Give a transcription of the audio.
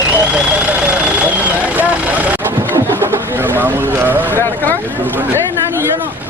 ఇక్కడ మామూలుగా ఎద్దుల బండి.